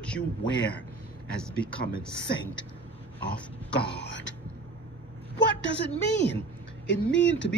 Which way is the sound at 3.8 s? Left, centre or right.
Left.